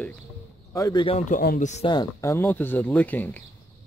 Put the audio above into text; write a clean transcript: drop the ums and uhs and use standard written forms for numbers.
I began to understand and noticed licking.